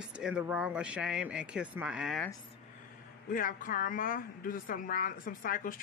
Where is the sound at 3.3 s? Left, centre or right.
Left.